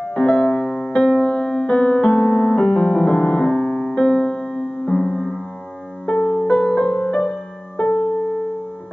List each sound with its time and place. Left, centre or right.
0.1 s music: centre
6.0 s music: left
6.5 s music: centre
7.1 s music: centre
7.8 s music: left